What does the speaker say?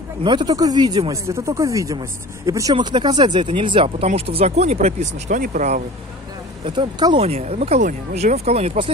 Но это только видимость, это только видимость. И причем их наказать за это нельзя, потому что в законе прописано, что они правы. Это колония, мы колония, мы живем в колонии. Это